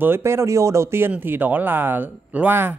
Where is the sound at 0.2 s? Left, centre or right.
Right.